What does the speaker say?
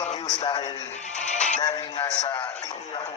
Abuse dahil nga sa tinira ko.